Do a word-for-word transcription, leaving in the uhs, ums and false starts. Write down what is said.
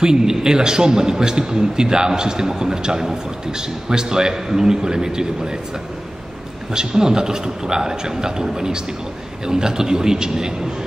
Quindi è la somma di questi punti dà un sistema commerciale non fortissimo. Questo è l'unico elemento di debolezza. Ma siccome è un dato strutturale, cioè un dato urbanistico, è un dato di origine,